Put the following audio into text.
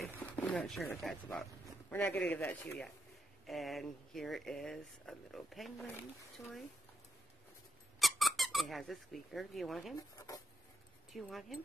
I'm not sure what that's about. We're not going to give that to you yet. And here is a little penguin toy. It has a squeaker. Do you want him? Do you want him?